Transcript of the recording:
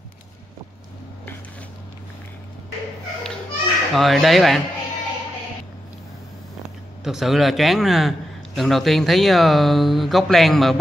Rồi đây các bạn, thực sự là choáng, lần đầu tiên thấy gốc lan mà.